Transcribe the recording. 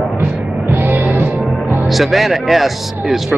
Savannah S. is from